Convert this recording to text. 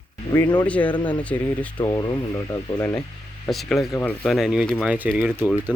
വീടിനോട് ചേർന്ന് തന്നെ ചെറിയൊരു സ്റ്റോർ റൂം ഉണ്ട് കേട്ടോ. അതുപോലെ തന്നെ പശുക്കളൊക്കെ വളർത്താൻ അനുയോജ്യമായ ചെറിയൊരു തൊഴുത്ത്.